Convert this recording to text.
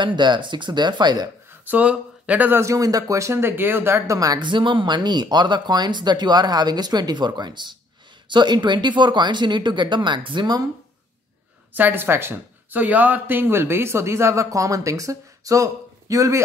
There, 6 there, 5 there. So let us assume in the question they gave that the maximum money or the coins that you are having is 24 coins. So in 24 coins, you need to get the maximum satisfaction. So your thing will be, so these are the common things. So you will be